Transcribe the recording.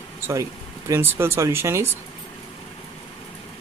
Sorry, principal solution is.